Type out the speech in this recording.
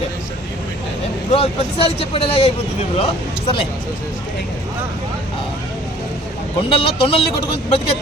Bro, ప్రతిసారి చెప్పేలాగా అయిపోతుంది bro. సర్లే, కొండల్లో తొండల్ని కొట్టుకుని బ్రతికే.